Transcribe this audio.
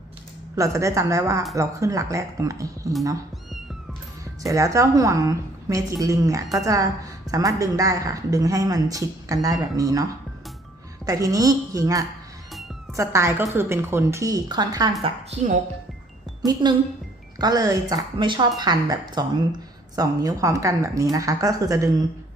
เราจะได้จำได้ว่าเราขึ้นหลักแรกตรงไหนอย่างนี้เนาะ เสร็จแล้วเจ้าห่วง magic ring เนี่ยก็จะสามารถดึงได้ค่ะ ดึงให้มันชิดกันได้แบบนี้เนาะ แต่ทีนี้หญิงอะ สไตล์ก็คือเป็นคนที่ค่อนข้างจะขี้งก นิดนึง ก็เลยจะไม่ชอบพันแบบสองนิ้วพร้อมกันแบบนี้นะคะ ก็คือจะดึง